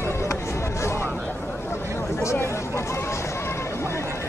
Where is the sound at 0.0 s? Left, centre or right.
Left.